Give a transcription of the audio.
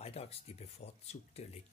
Freitags die bevorzugte.